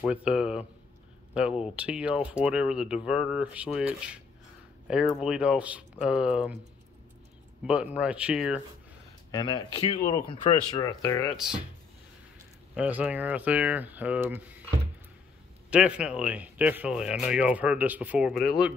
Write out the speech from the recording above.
With that little T off, whatever, the diverter switch, air bleed off button right here, and that cute little compressor right there. That's that thing right there. Definitely, definitely. I know y'all have heard this before, but it looked